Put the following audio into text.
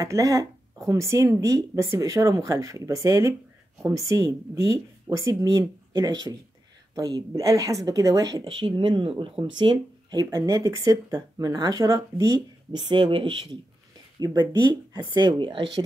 لها 50 D بس بإشارة مخالفة، يبقى سالب 50 D واسيب مين؟ ال20. طيب بالآلة الحاسبة كده واحد أشيل منه الخمسين هيبقى الناتج 6 من 10 D بتساوي 20، يبقى D هتساوي 20.